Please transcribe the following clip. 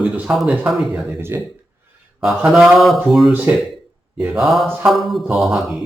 여기도 4분의 3이 돼야 돼, 그지? 아, 하나, 둘, 셋. 얘가 3 더하기.